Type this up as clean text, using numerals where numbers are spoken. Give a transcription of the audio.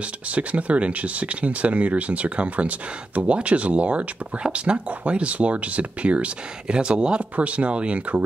6 1/3 inches, 16 centimeters in circumference. The watch is large, but perhaps not quite as large as it appears. It has a lot of personality and charisma.